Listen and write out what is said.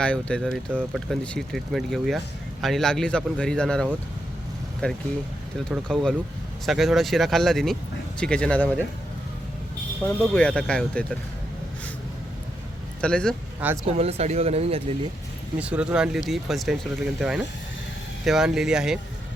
काय होतं आहे. तर इथं पटकन दिशी ट्रीटमेंट घेऊया आणि लागलीच आपण घरी जाणार आहोत, कारण की तिला थोडं खाऊ घालू. सकाळी थोडा शिरा खाल्ला तिने चिक्याच्या नादामध्ये, पण बघूया आता काय होतंय. तर चालायचं. आज कोमलनं साडी बघा नवीन घातलेली आहे. मी सुरतून आणली होती, फर्स्ट टाईम सुरतला गेलो तेव्हा आहे ना, तेव्हा आणलेली आहे.